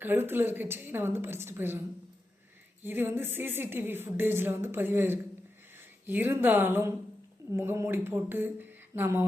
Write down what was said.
கழுத்தில் இருக்க செயினை வந்து பறிச்சுட்டு போயிடுறாங்க. இது வந்து சிசிடிவி ஃபுட்டேஜில் வந்து பதிவாயிருக்கு. இருந்தாலும் முகமூடி போட்டு நாம்.